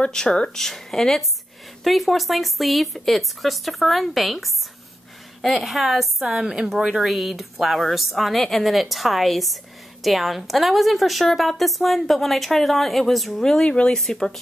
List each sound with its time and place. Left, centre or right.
0.0 s a woman's voice: centre
7.1 s a woman's voice: centre
13.4 s speech: centre
13.9 s a woman's voice: centre